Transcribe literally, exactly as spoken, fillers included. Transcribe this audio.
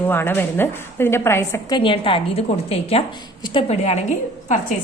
ആണ് വരുന്നത്. അപ്പോൾ ഇതിന്റെ പ്രൈസൊക്കെ ഞാൻ ടാഗ് ചെയ്ത് കൊടുത്തേക്കാം. ഇഷ്ടപ്പെടുകയാണെങ്കിൽ പർച്ചേസ്.